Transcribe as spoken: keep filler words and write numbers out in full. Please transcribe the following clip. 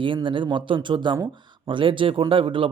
ఏందనేది మొత్తం చూద్దాము. మరి లేట్ చేయకుండా వీడియోలో.